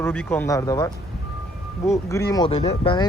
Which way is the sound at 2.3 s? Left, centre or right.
Centre.